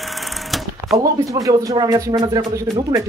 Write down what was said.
Hello people, কি অবস্থা সবার? আমি আছি ইমরান নাজির, আপনাদের সাথে নতুন একটি।